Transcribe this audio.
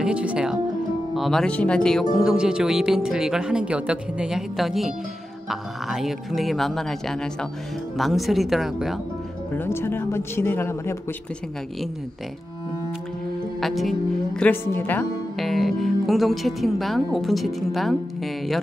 해주세요. 마루씨님한테 이거 공동제조 이벤트를 이걸 하는 게 어떻겠느냐 했더니 아, 이거 금액이 만만하지 않아서 망설이더라고요. 물론 저는 한번 진행을 한번 해보고 싶은 생각이 있는데 아무튼 그렇습니다. 예, 공동 채팅방, 오픈 채팅방, 예,